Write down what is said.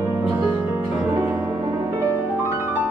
(no speech)